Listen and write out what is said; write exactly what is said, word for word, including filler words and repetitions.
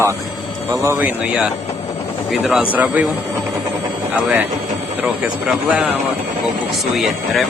Так, половину я відра зробив, але трохи з проблемами, бо буксує ремень.